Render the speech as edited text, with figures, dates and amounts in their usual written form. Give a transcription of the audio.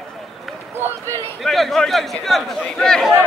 Go on, Billy. It goes, it goes, it goes.